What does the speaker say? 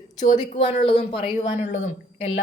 ചോദിക്കുവാനുള്ളതും പറയുവാനുള്ളതും എല്ലാം.